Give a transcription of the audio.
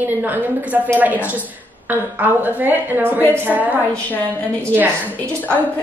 In Nottingham, because I feel like it's just, I'm out of it and I don't really care. Separation, and it's just, it just open.